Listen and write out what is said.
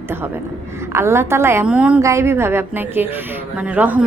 হবে না। আল্লাহ তাআলা এমন গায়েবীভাবে আপনাকে মানে রহম।